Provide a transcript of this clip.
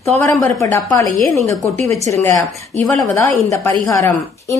துவரம்பருப்பு டப்பாலேயே நீங்க கொட்டி வச்சிருங்க. இவ்வளவுதான் இந்த பரிகாரம்.